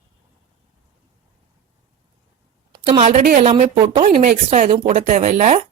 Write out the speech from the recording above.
நம்ம ஆல்ரெடி எல்லாமே போட்டோம், இனிமேல் எக்ஸ்ட்ரா எதுவும் போட தேவையில்லை.